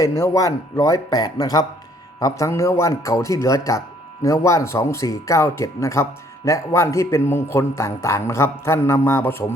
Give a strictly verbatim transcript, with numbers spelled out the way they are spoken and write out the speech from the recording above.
เนื้อว่านร้อยแปดนะครับครับทั้งเนื้อว่านเก่าที่เหลือจากเนื้อว่าน สองสี่เก้าเจ็ด นะครับ และว่านที่เป็นมงคลต่างๆนะครับ ท่านนำมาผสม